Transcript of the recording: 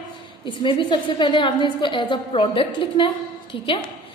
इसमें भी सबसे पहले आपने इसको as a product लिखना है, ठीक है।